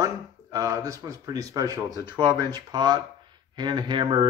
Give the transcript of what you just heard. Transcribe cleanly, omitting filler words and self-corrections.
This one's pretty special. It's a 12-inch pot, hand hammered.